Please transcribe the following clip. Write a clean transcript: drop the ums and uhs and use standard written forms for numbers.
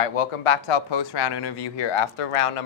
All right, welcome back to our post-round interview here after round number.